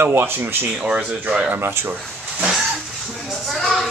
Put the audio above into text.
A washing machine, or is it a dryer? I'm not sure.